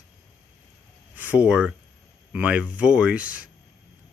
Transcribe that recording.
For my voice.